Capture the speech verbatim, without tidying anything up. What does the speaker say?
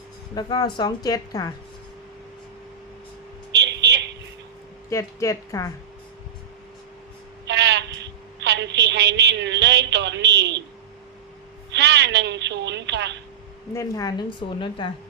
แล้วก็สองเจ็ดค่ะ เจ็ดเจ็ด เจ็ดเจ็ดค่ะ ค่ะคันสิให้เน้นเลยตอนนี้ห้าหนึ่งศูนย์ค่ะ เน้นหาหนึ่งศูนย์นั่นจ้ะ